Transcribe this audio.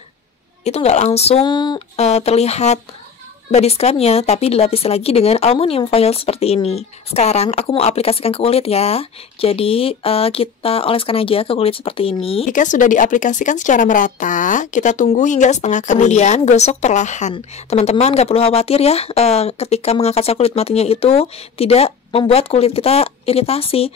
Itu nggak langsung terlihat body scrubnya, tapi dilapisi lagi dengan aluminium foil seperti ini. Sekarang aku mau aplikasikan ke kulit ya. Jadi kita oleskan aja ke kulit seperti ini. Jika sudah diaplikasikan secara merata, kita tunggu hingga setengah kering. Kemudian gosok perlahan. Teman-teman gak perlu khawatir ya, ketika mengangkat sel kulit matinya itu tidak membuat kulit kita iritasi.